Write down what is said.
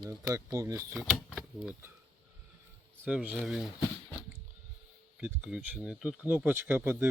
Так повністю. От. Це вже він підключений. Тут кнопочка подивитися.